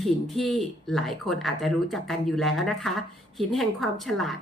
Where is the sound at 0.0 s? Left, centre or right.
Centre.